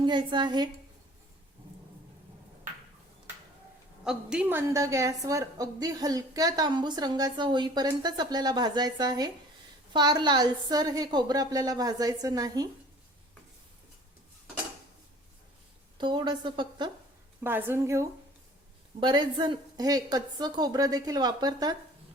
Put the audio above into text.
घ्यायचं आहे. अगदी मंद गॅसवर अगदी हलक्या तांबूस रंगाचं होईपर्यंतच आपल्याला भाजायचं आहे. फार लालसर हे खोबरं आपल्याला भाजायचं नाही. थोडंसं फक्त भाजून घेऊ. बरेच जण हे कच्चं खोबरं देखील वापरतात.